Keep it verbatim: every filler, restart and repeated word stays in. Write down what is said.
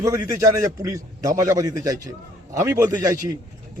দিতে চায় না যে পুলিশ ধামাচাপা দিতে চাইছে। আমি বলতে চাইছি।